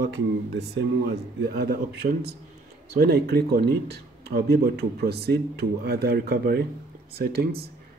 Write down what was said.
Working the same as the other options. So when I click on it, I'll be able to proceed to other recovery settings.